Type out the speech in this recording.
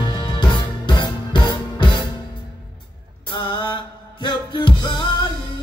I kept you crying.